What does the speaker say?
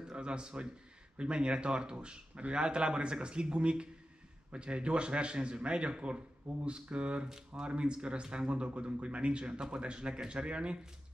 Az az, hogy mennyire tartós. Mert ugye általában ezek a slick gumik, hogyha egy gyors versenyző megy, akkor 20 kör, 30 kör, aztán gondolkodunk, hogy már nincs olyan tapadás, és le kell cserélni.